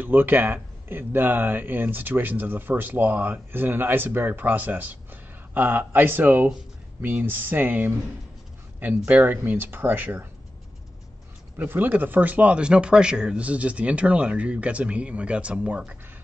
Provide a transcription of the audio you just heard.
Look at in situations of the first law is in an isobaric process. Iso means same and baric means pressure. But if we look at the first law, there's no pressure here. This is just the internal energy. We've got some heat and we've got some work.